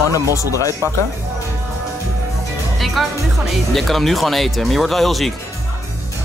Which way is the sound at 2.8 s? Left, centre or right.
Centre.